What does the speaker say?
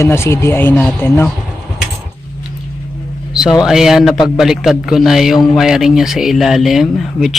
Na CDI natin, no? So ayan, napagbaliktad ko na yung wiring niya sa ilalim, which